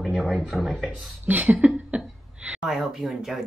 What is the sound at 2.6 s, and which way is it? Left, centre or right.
Speech, centre.